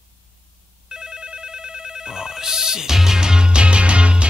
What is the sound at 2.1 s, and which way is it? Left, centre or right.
Music, right.